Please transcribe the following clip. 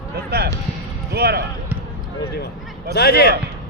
Достав. Здорово. Хорош, Дима. Сзади!